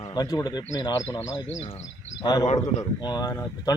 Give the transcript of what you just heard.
మంచిగా ఉంటుంది. ఎప్పుడు నేను ఆడుతున్నాను ఇది. ఆయన వాడుతున్నారు. ఆయన.